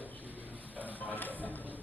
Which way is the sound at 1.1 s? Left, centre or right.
Left.